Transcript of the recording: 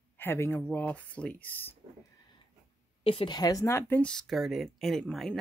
Having a raw fleece. If it has not been skirted, and it might